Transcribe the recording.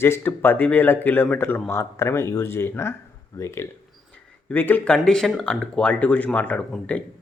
Just 10,000 కిలోమీటర్లు మాత్రమే use చేసిన వెహికల్. ఈ vehicle condition and quality గురించి మాట్లాడుకుంటే.